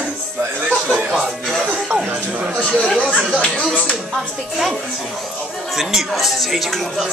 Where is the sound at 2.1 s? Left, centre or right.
Right.